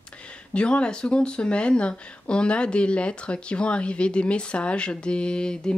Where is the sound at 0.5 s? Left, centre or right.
Left.